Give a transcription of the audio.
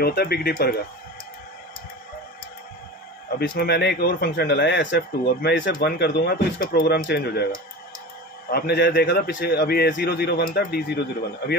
होता है big dipper का। अब इसमें मैंने एक और फंक्शन डाला है SF2। अब मैं इसे 1 कर दूंगा तो इसका प्रोग्राम चेंज हो जाएगा। आपने जैसे देखा था पीछे, अभी A001 था, D001। अब ये।